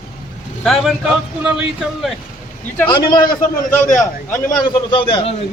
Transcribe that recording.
साहेबांनी काच कुणाला विचारलं नाही, विचारलं. आम्ही मागे सरलो ना, जाऊ द्या. आम्ही मागे सरलो, जाऊ द्या.